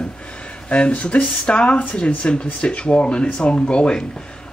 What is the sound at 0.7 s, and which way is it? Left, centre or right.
Speech, left.